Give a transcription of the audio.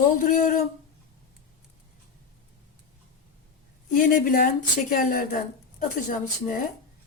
Dolduruyorum. Yenebilen şekerlerden atacağım içine.